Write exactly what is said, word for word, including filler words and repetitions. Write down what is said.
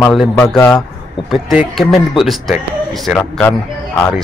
Lembaga U P T Kemendikbudristek diserahkan hari.